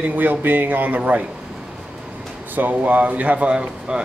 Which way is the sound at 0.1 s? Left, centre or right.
Right.